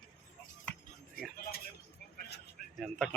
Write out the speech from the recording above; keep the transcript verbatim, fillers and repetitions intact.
ఎంత.